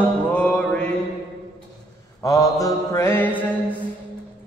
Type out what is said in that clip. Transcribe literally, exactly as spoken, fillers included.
Glory, all the praises.